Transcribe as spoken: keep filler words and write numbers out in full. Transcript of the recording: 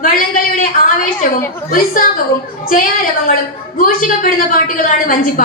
വള്ളംകളിയുടെ ആവേശവും ഉത്സാഹവും ജയാരവങ്ങളും ഘോഷിക്കപ്പെടുന്ന പാട്ടുകളാണ് വഞ്ചിപ്പാട്ട്.